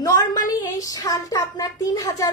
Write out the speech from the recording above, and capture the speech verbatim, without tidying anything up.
Normally এই শালটা আপনার তিন হাজার।